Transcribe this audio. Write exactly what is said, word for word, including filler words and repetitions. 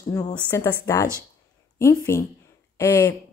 no centro da cidade. Enfim, é,